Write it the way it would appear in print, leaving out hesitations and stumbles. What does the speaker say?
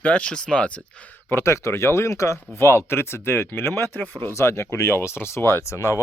5,16. Протектор ялинка, вал 39 мм, задня колія у вас розсувається на